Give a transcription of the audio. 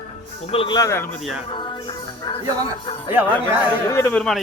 உங்களுக்கெல்லாம் அது அனுமதியா? ஐயா வாங்க, ஐயா வாங்க. இருக்கட்டும் பெருமானே.